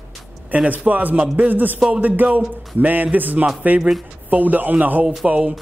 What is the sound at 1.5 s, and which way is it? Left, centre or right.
A man's voice, right.